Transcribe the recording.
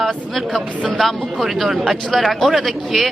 Sınır kapısından bu koridorun açılarak oradaki